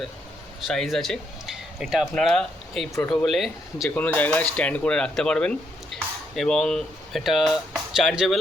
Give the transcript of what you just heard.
Size আছে। এটা আপনারা এই পোর্টেবলে যে কোনো জায়গায় স্ট্যান্ড করে রাখতে পারবেন এবং এটা চার্জেবল।